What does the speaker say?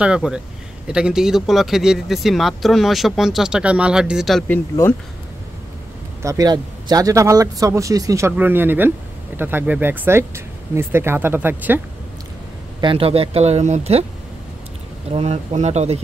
টাকা করে। এটা কিন্তু ঈদ উপলক্ষে দিয়ে দিতেছি মাত্র 950 টাকায় মালহার digital print loan. তো আপনারা যা যেটা ভালো লাগতেছে অবশ্যই স্ক্রিনশটগুলো নিয়ে নেবেন। এটা থাকবে ব্যাক সাইড, নিচ থেকে হাতাটা থাকছে, প্যান্ট হবে এক কালারের মধ্যে। আর ওনাটাও দেখি।